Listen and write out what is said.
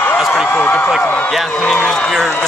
That's pretty cool. Good play calling. Yeah, I mean, we were